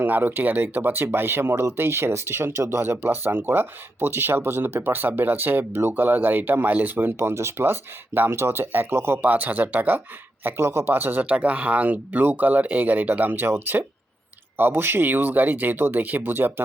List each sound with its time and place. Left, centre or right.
0.0 s speech: right
10.4 s speech: right